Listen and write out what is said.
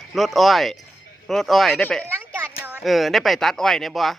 รถอ้อย รถอ้อยได้ไป กำลังจอดนอน เออ ได้ไปตัดอ้อยเนี่ยบ่